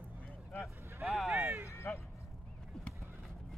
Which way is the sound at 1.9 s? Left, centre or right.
Left.